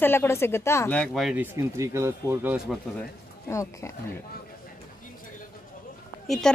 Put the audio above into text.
ಎಲ್ಲ ಕೂಡ ಸಿಗುತ್ತಾ? Black, white, skin, three colours, four colours ಬರ್ತದೆ. ಓಕೆ. ಹಂಗೆ. ಈ ಥರ.